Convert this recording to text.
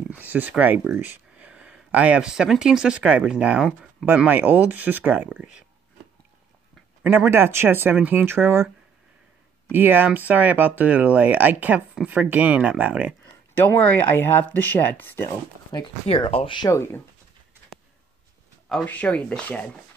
Subscribers. I have 17 subscribers now, but my old subscribers. Remember that Shed 17 trailer? Yeah, I'm sorry about the delay. I kept forgetting about it. Don't worry, I have the shed still. Like, here, I'll show you. I'll show you the shed.